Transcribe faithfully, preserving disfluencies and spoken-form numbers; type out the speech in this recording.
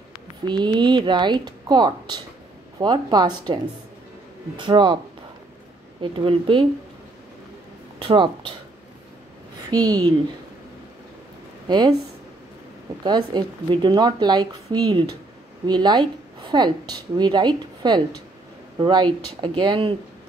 We write caught for past tense. Drop, it will be dropped. Feel is because it we do not like field, we like felt, we write felt. Write, again.